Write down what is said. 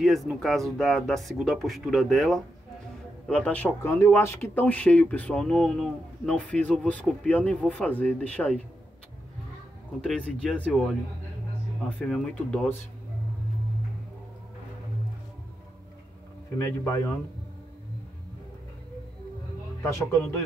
Dias, no caso da segunda postura dela, ela tá chocando. Eu acho que tão cheio, pessoal. Não fiz ovoscopia, nem vou fazer. Deixa aí. Com 13 dias eu olho. Uma fêmea muito dócil. Fêmea de baiano. Tá chocando dois.